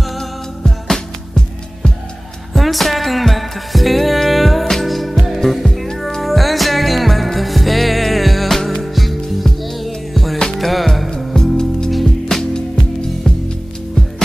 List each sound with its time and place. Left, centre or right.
0.7 s music: centre
2.5 s music: centre